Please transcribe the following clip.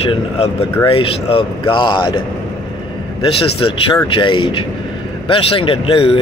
Of the grace of God. This is the church age. Best thing to do